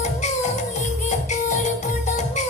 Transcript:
எங்கே போற பொன்னம்மா.